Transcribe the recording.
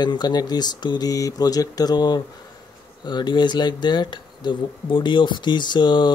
Can connect this to the projector or device like that. The body of this